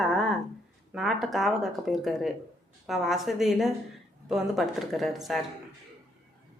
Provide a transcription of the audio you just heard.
நாட்டை காவ காக்க போயிருக்காரு. இப்போ அசதியில் இப்போ வந்து படுத்திருக்கிறாரு சார்.